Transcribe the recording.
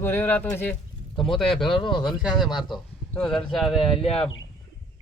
રેવરાતું છે. તો મો તો એ ભેળો નો જલસા છે મારતો. શું જલસા છે અલ્યા?